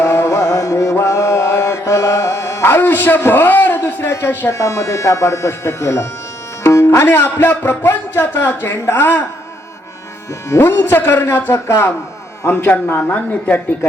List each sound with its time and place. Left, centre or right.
0.0 s music: left
4.5 s speech: left
10.6 s speech: left
12.5 s speech: left